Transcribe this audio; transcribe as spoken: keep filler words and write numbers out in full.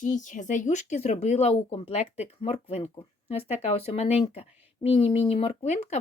Цій заюшки зробила у комплектик морквинку. Ось така ось маленька міні-міні морквинка.